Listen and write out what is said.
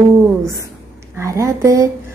ആരാ അത്?